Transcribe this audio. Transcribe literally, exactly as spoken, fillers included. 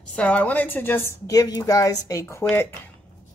So I wanted to just give you guys a quick